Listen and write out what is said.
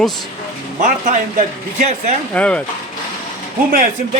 Mart ayında dikersen Evet. bu mevsimde.